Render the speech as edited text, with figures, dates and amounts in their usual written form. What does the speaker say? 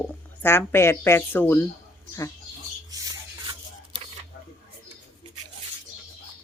3880ค่ะ